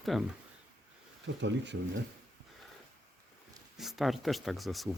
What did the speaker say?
Ten. Co to liczył, nie? Star też tak zasuwa.